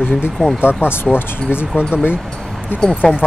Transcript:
A gente tem que contar com a sorte de vez em quando também. E como forma